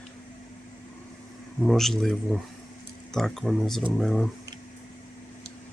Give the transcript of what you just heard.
Можливо, так вони зробили.